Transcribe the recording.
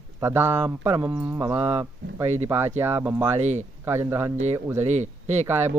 तदाम परमं मम. पैदीपाच्या बंबाळे का चंद्रहंजे उजळे हे काय.